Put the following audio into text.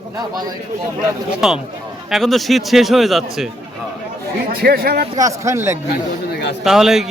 কম। এখন তো শীত শেষ হয়ে যাচ্ছে। শীত শেষ হলে গাছ খান লাগবে। তাহলে।